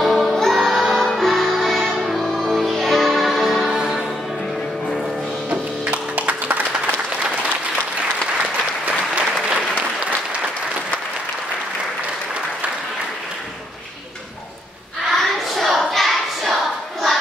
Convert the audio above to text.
Ančo, Kačo.